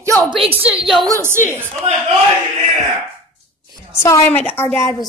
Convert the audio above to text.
Yo, big sis, yo, little sis. Sorry, our dad was.